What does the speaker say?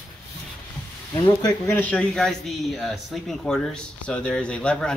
And real quick, we're gonna show you guys the sleeping quarters. So there is a lever.